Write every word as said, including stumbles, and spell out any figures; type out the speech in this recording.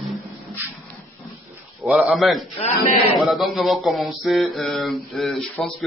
Voilà, amen. Amen. Voilà, donc nous allons commencer. Euh, euh, je pense que